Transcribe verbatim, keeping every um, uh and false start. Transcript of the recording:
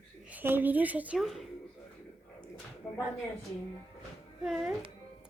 Şey, video çekiyorum. Babaannenin şeyi mi? Hı.